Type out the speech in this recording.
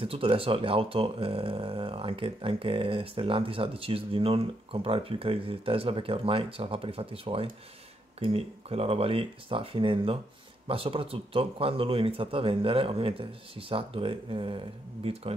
Innanzitutto adesso le auto, anche Stellantis ha deciso di non comprare più i crediti di Tesla perché ormai ce la fa per i fatti suoi, quindi quella roba lì sta finendo. Ma soprattutto quando lui ha iniziato a vendere, ovviamente si sa dove Bitcoin.